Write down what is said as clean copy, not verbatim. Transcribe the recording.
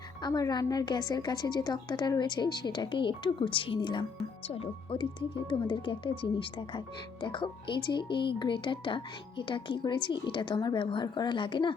আমার রান্নার গ্যাসের কাছে যে তক্তাটা রয়েছে সেটাকেই একটু গুছিয়ে নিলাম। চলো ওদিক থেকে তোমাদেরকে একটা জিনিস দেখাই। দেখো এই যে এই গ্রেটারটা, এটা কি করেছি, এটা তো আমার ব্যবহার করা লাগে না।